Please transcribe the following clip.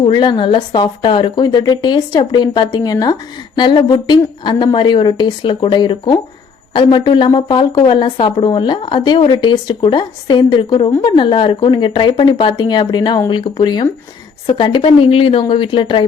உள்ள நல்லா சாஃப்டாக இருக்கும். இதோட டேஸ்ட் அப்படின்னு பார்த்தீங்கன்னா நல்ல புட்டிங் அந்த மாதிரி ஒரு டேஸ்ட்டில் கூட இருக்கும். அது மட்டும் இல்லாமல் பால்கோவாலாம் சாப்பிடுவோம்ல, அதே ஒரு டேஸ்ட் கூட சேர்ந்துருக்கும். ரொம்ப நல்லா இருக்கும். நீங்கள் ட்ரை பண்ணி பார்த்தீங்க அப்படின்னா உங்களுக்கு புரியும். ஸோ கண்டிப்பாக நீங்களும் இதை உங்கள் வீட்டில் ட்ரை